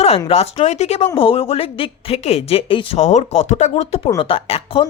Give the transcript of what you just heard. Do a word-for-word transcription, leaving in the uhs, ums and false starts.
সুতরাং রাজনৈতিক এবং ভৌগোলিক দিক থেকে যে এই শহর কতটা গুরুত্বপূর্ণ তা এখন।